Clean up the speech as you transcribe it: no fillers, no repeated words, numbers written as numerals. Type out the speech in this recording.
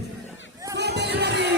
Slow delivery.